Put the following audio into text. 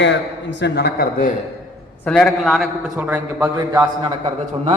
Incident நடக்கிறது. சில நேரங்கள் நானே கூப்பிட்டு சொல்கிறேன், இங்கே பர்க்லரி ஜாஸ்தி நடக்கிறது சொன்னால்.